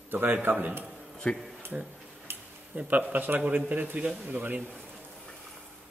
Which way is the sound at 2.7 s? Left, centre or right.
Right.